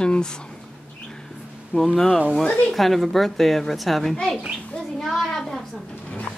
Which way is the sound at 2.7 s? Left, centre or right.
Centre.